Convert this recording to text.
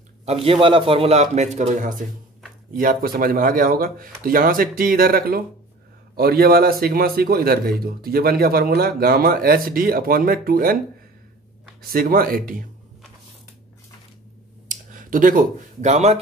अब ये वाला फॉर्मूला आप मैच करो यहाँ से, ये आपको समझ में आ गया होगा। तो यहाँ से टी इधर रख लो और ये वाला सिग्मा सी को इधर भेज दो, तो ये बन गया formula gamma H D upon में 2n sigma A T. तो देखो गामा।